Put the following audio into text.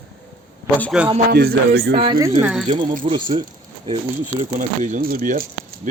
Başka Hamamımızı gezilerde görüşmek üzere gösterdin mi? diyeceğim ama burası uzun süre konaklayacağınız bir yer.